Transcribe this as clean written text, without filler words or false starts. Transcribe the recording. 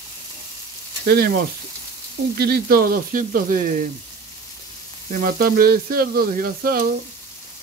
Tenemos un kilito 200 de matambre de cerdo desgrasado.